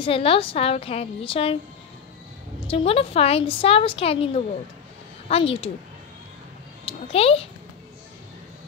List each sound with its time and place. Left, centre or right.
0.0 s a woman's voice: left
2.6 s a woman's voice: left
5.3 s a woman's voice: left
6.9 s a woman's voice: left